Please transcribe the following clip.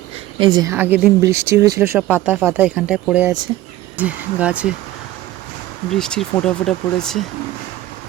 এই যে আগের দিন বৃষ্টি হয়েছিল, সব পাতা ফাতা এখানটায় পড়ে আছে। যে গাছে বৃষ্টির ফোঁটা ফোঁটা পড়েছে।